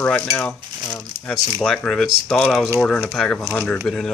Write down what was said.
Right now, I have some black rivets. Thought I was ordering a pack of 100, but ended